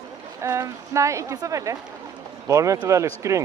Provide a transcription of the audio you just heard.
Nei, ikke så veldig. Var de inte väldigt.